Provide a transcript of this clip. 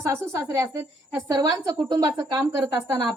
सासू सासरे असतील, ह्या सर्वांचं कुटुंबाचं काम करत असताना.